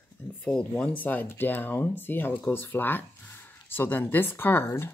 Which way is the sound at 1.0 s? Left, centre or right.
Left.